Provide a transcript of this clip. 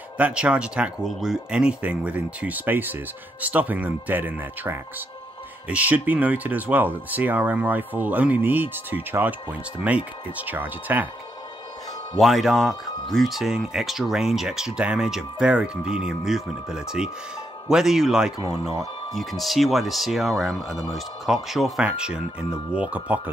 That charge attack will root anything within 2 spaces, stopping them dead in their tracks. It should be noted as well that the CRM rifle only needs 2 charge points to make its charge attack. Wide arc, rooting, extra range, extra damage, a very convenient movement ability. Whether you like them or not, you can see why the CRM are the most cocksure faction in the Wark Apocalypse.